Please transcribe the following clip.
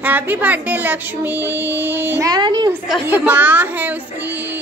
Happy birthday Lakshmi. मेरा नहीं उसका, ये माँ है उसकी।